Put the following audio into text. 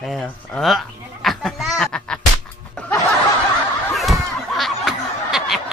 Ayan. Ah.